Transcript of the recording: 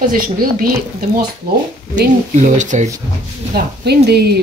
Position will be the most low when lowest side. When the